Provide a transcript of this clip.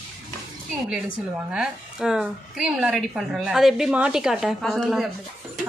Cooking பிளேடுன்னு சொல்லுவாங்க. க்ரீம்லாம் ready பண்ணுறோம்ல, அதை எப்படி மாட்டி காட்டேன் பார்க்கலாம்.